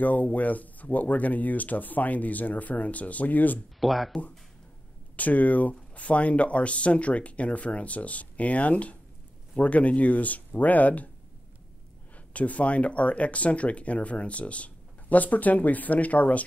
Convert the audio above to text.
Go with what we're going to use to find these interferences. We'll use black to find our centric interferences, and we're going to use red to find our eccentric interferences. Let's pretend we've finished our restoration.